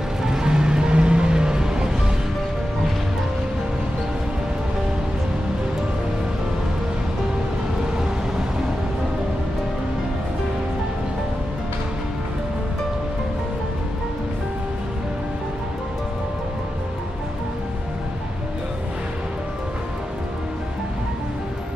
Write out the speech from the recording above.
(no speech)